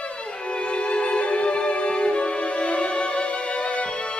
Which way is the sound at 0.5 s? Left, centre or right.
Left.